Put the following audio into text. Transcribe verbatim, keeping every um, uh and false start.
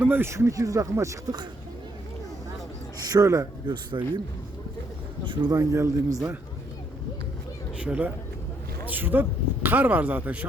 üç bin iki yüz rakıma çıktık. Şöyle göstereyim. Şuradan geldiğimizde şöyle, şurada kar var zaten. Şu